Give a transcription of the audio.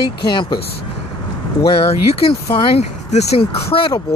Campus, where you can find this incredible